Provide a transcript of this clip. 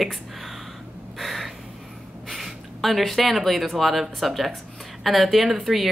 Understandably, there's a lot of subjects. And then at the end of the 3 years,